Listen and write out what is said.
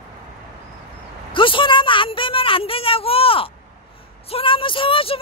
그 소나무 안 베면 안 되냐고! 소나무 세워주면.